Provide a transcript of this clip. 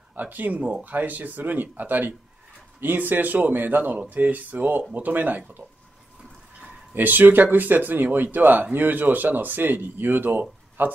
勤務を開始するにあたり、陰性証明などの提出を求めないこと。集客施設においては、入場者の整理・誘導、発